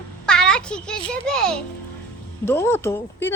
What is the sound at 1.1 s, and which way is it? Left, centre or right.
Speech, centre.